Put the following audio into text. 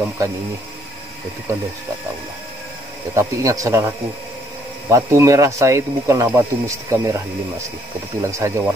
Ini tentu kalian sudah tahu lah. Tetapi ingat saudaraku, batu merah saya itu bukanlah batu mistika merah lilin asli. Kebetulan saja.